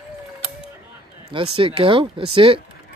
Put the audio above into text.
That's it, girl. That's it.